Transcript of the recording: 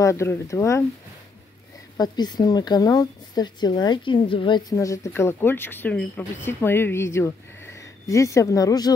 2/2. Подписывайтесь на мой канал, ставьте лайки, не забывайте нажать на колокольчик, чтобы не пропустить мое видео. Здесь я обнаружила.